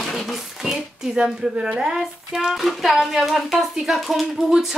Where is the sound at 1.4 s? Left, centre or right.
Right.